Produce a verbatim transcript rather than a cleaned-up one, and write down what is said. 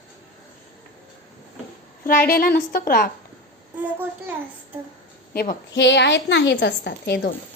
फ्रायडेला नसतो क्राफ्ट. मग कुठलं असतं? हे बघ, हे आहेत ना, हेच असतात हे दोन.